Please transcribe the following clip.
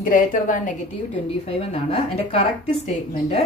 Greater than negative 25 എന്നാണ് അതിന്റെ correct statement.